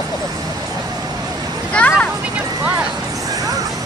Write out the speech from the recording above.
Stop moving your butt.